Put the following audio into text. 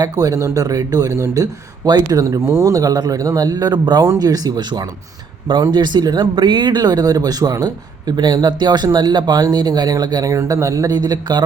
Black വരുന്നുണ്ട്, red വരുന്നുണ്ട്, white വരുന്നുണ്ട്. മൂന്ന് കളറിൽ വരുന്ന നല്ലൊരു ബ്രൗൺ ജേഴ്സി പശുവാണ്. ബ്രൗൺ ജേഴ്സിയിൽ വരുന്ന ബ്രീഡിൽ വരുന്ന ഒരു പശുവാണ്. വിൽപ്പന. അത്യാവശ്യം നല്ല പാൽനീരും കാര്യങ്ങളൊക്കെ ഇറങ്ങിയിട്ടുണ്ട്. നല്ല രീതിയിൽ.